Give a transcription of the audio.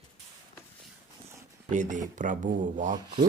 ఇది ప్రభువు వాక్కు.